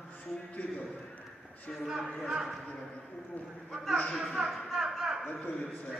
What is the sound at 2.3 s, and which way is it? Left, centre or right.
Speech, centre.